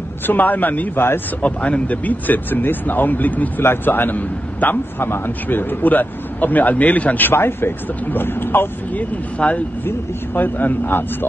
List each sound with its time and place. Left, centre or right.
0.3 s a man's voice: left
9.4 s speech: centre
9.8 s a man's voice: left